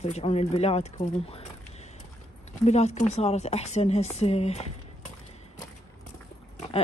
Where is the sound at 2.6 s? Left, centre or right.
Left.